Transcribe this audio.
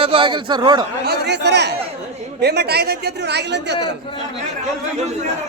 ಅದು ಆಗಿಲ್ಲ sir road. ಹೌದ್ರಿ ಸರ, ಪೇಮೆಂಟ್ ಆಗಿದೆ ಅಂತ ಹೇಳ್ತ್ರಿ, ಇವ್ರು ಆಗಿಲ್ಲ ಅಂತ ಹೇಳ್ತಾರ.